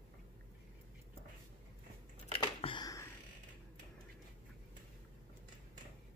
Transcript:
(no speech)